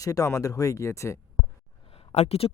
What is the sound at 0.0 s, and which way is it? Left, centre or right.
Speech, left.